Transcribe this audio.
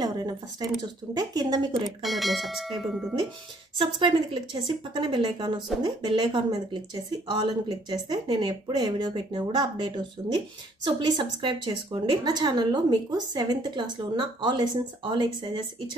ఎవరైనా first time చూస్తుంటే కింద మీకు రెడ్ కలర్లో సబ్స్క్రైబ్ ఉంటుంది. సబ్స్క్రైబ్ మీద క్లిక్ చేసి పక్కనే బెల్ ఐకాన్ వస్తుంది. బెల్ ఐకాన్ మీద క్లిక్ చేసి ఆల్ అని క్లిక్ చేస్తే నేను ఎప్పుడు ఏ వీడియో పెట్టినా కూడా అప్డేట్ వస్తుంది. So please subscribe చేసుకోండి. నా ఛానల్లో మీకు 7th క్లాస్లో ఉన్న all lessons, all exercises each.